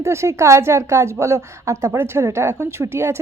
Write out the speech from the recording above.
তো সেই কাজ আর কাজ বলো। আর তারপরে ছেলেটার এখন ছুটি আছে।